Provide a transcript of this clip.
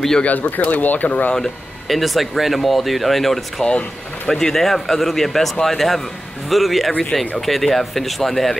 But yo guys, we're currently walking around in this random mall, dude. I don't even know what it's called. But dude, they have literally a Best Buy. They have literally everything, okay? They have Finish Line, they have